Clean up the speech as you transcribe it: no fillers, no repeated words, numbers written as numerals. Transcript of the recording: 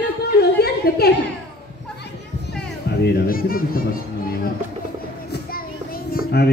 Todos los días se queja. A ver, ¿qué es lo que está pasando, mi amor? A ver.